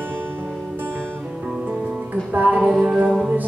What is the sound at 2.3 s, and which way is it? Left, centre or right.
Music, right.